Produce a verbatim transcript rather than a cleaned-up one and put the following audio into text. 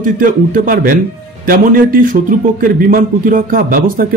গতিতে উঠতে পারবেন, তেমনই এটি শত্রুপক্ষের বিমান প্রতিরক্ষা ব্যবস্থাকে।